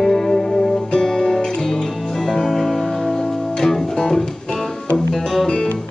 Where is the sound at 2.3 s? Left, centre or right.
Centre.